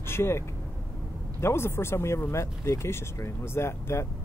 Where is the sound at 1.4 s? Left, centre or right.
Left.